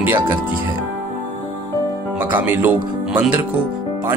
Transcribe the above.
India करती है। मकामी लोग मंदिर को।